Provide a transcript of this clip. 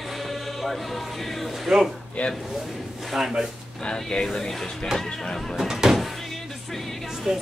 Let's go. Yep. It's time, buddy. Okay, let me just finish this one up.